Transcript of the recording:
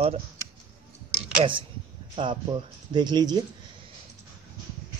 और ऐसे आप देख लीजिए।